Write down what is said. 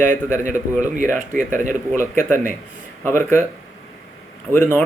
പഞ്ചായത്ത് തെരഞ്ഞെടുപ്പുകളും ഈ രാഷ്ട്രീയ തെരഞ്ഞെടുപ്പുകളൊക്കെ തന്നെ അവർക്ക് ഒരു.